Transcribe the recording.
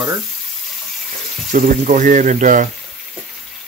Water so that we can go ahead and